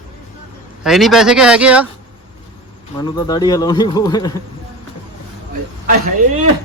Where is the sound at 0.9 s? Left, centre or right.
Centre.